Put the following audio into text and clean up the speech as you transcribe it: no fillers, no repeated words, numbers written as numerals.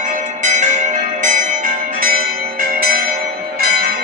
(no speech)